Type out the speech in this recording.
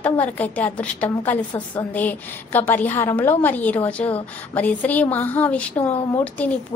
వరకు అయితే అదృష్టం కలిసి వస్తుంది. ఇక పరిహారంలో మరి ఈరోజు మరి శ్రీ మహావిష్ణుమూర్తిని